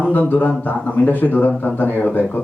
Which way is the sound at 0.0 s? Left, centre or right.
Left.